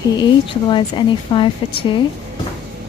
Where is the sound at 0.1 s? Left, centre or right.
Centre.